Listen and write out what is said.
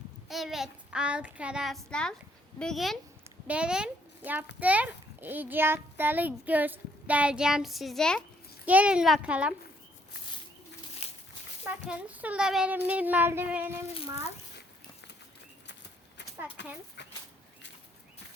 Evet arkadaşlar, bugün benim yaptığım icatları göstereceğim size. Gelin bakalım. Bakın, şurada benim bir merdivenim var. Bakın.